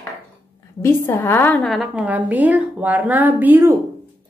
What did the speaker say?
Bisa anak-anak mengambil warna biru.